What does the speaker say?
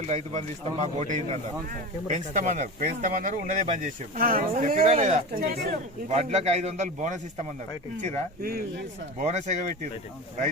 రైతు బంధు ఇస్తాం, మాకు ఓటేయింది అన్నారు. పెంచుతామన్నారు, పెంచుతామన్నారు, ఉన్నదే బంద్ చేసారు. చెప్పిరా లేదా? వడ్లకు 500 బోనస్ ఇస్తామన్నారు, ఇచ్చిరా? బోనస్ ఎగబెట్టిరు.